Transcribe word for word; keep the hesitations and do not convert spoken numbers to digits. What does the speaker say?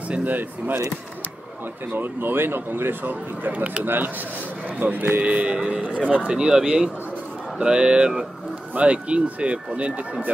Senda de Cimares, con este noveno Congreso Internacional, donde hemos tenido a bien traer más de quince ponentes internacionales.